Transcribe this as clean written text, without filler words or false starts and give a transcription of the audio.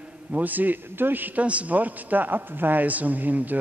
Wo sie durch das Wort der Abweisung hindurch.